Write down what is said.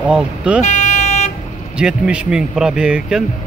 6, 70 000 пробег экен.